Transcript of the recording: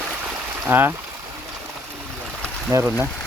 Ah? Meron na.